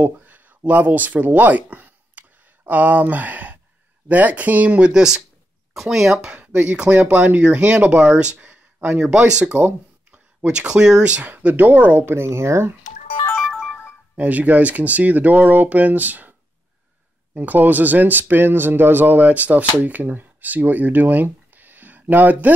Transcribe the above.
Levels for the light. That came with this clamp that you clamp onto your handlebars on your bicycle, which clears the door opening here. As you guys can see, the door opens and closes and spins and does all that stuff so you can see what you're doing. Now at this